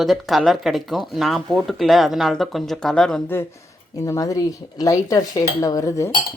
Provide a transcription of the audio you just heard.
That colour கிடைக்கும். நான் போட்டுக்கல, அதனால தான் கொஞ்சம் கலர் வந்து இந்த மாதிரி லைட்டர் ஷேடில் வருது.